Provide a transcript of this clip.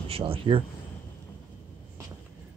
Shot here.